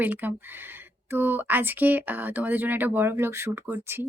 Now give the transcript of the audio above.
Welcome. তো আজকে তোমাদের জন্য একটা বড় ব্লগ শ্যুট করছি।